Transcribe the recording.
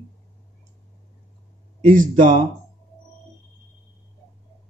Is the